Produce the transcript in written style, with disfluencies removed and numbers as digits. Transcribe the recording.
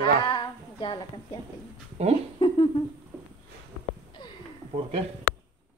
Ah, ya la confianza. ¿Mm? ¿Por qué?